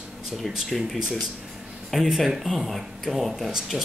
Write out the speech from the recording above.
sort of extreme pieces, and you think, oh my God, that's just